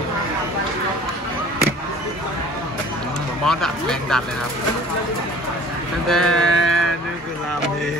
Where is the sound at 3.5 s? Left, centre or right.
Centre.